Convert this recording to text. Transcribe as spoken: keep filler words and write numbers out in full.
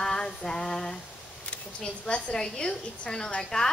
Hazeh, which means, blessed are you, eternal our God.